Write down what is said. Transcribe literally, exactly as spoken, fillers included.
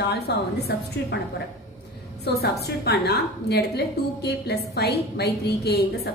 ஆல்ஃபாவை வந்து சப்ஸ்டியூட் பண்ண போகிறேன். ஸோ சப்ஸ்டியூட் பண்ணால் இந்த இடத்துல two k plus five by three k எங்கே.